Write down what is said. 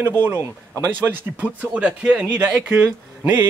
Wohnung. Aber nicht, weil ich die putze oder kehre in jeder Ecke. Nee.